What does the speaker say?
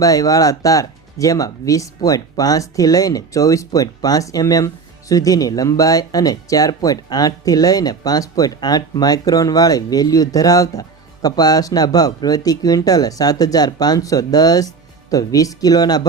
લંબાઈવાળા તાર, જેમાં 20.5થી લઈને 24.5 mm સુધીની લંબાઈ અને 4.8થી લઈને 5.8 માઇક્રોનવાળી વેલ્યુ ધરાવતા કપાસના ભાવ પ્રતિ ક્વિન્ટલ 7510, તો 20 કિલોના.